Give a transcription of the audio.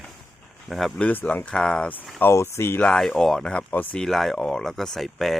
นะครับรื้อหลังคาเอาซีไลน์ออกนะครับ เอาซีไลน์ออกแล้วก็ใส่แป